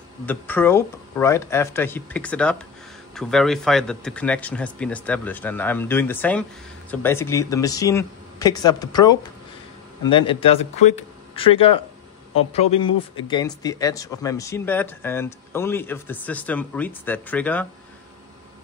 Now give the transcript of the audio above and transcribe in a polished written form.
The probe right after he picks it up to verify that the connection has been established. And I'm doing the same. So basically the machine picks up the probe and then it does a quick trigger or probing move against the edge of my machine bed, and only if the system reads that trigger,